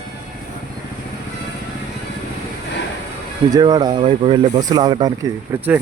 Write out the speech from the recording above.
విజయవాడ వైపు వెళ్ళే బస్సులు ఆగటానికి ప్రత్యేక.